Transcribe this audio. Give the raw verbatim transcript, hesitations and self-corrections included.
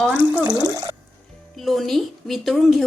On करून लोणी वितळून घेऊ.